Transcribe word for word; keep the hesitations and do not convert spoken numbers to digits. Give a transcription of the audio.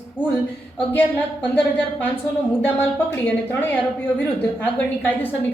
કુલ અગિયાર લાખ પંદર હજાર પાંચસોનો મુદ્દામાલ પકડી અને ત્રણેય આરોપીઓ વિરુદ્ધ આગળની કાયદેસરની.